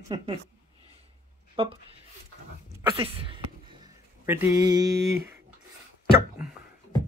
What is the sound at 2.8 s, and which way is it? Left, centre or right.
Speech, centre.